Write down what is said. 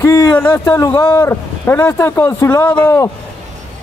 Aquí en este lugar, en este consulado.